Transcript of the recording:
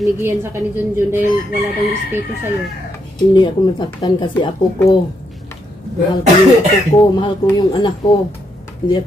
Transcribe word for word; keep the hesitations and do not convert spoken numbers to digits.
Migian sa kani Junjun dahil wala daw respeto sa'yo. Hindi ako masaktan kasi apo ko. Mahal ko yung apo ko, mahal ko yung anak ko. Hindi.